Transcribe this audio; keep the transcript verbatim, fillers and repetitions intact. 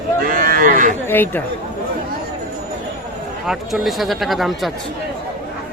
এইটা আটচল্লিশ হাজার টাকা দাম চাচ্ছে।